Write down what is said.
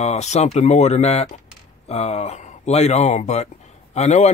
something more than that later on. But I know I